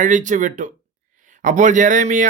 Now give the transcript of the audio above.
അഴിച്ചുവിട്ടു. അപ്പോൾ ജെറേമിയ